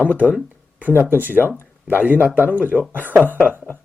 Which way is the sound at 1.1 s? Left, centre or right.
Right.